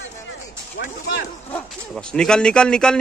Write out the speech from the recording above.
बस निकल निकल निकल।